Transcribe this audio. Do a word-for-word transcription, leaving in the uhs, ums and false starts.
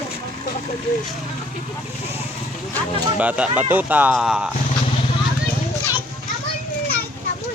Bata batuta.